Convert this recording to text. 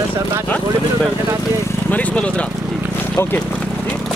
Manish Malhotra. Okay.